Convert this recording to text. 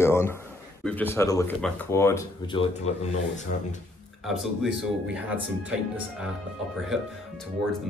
On. We've just had a look at my quad. Would you like to let them know what's happened? Absolutely. So we had some tightness at the upper hip towards the